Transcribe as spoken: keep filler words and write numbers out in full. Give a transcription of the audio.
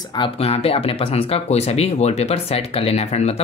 आपको यहाँ पे अपने पसंद का कोई सा भी वॉलपेपर सेट कर लेना है फ्रेंड, मतलब।